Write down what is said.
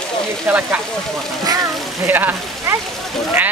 Kala kacsan.